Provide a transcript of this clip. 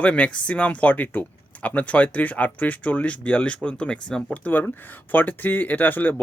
Maximum 42, আপনার 36, 38, 40, 42 পর্যন্ত maximum পড়তে পারবেন। 43 এটা আসলে।